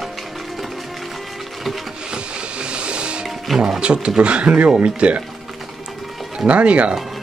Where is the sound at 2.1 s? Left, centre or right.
Right.